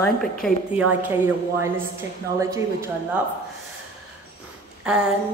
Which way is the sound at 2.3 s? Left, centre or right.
Centre.